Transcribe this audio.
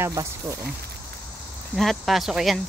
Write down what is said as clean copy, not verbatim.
Bayabas ko. Oh. Lahat pasok yan.